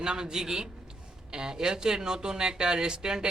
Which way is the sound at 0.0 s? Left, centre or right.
Right.